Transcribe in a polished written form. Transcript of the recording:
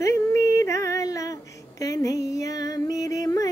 निराला, कन्हैया मेरे।